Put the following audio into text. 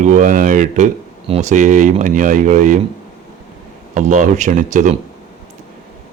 നൽകുവാനായിട്ട് മൂസയെയും അനുയായികളെയും അള്ളാഹു ക്ഷണിച്ചതും.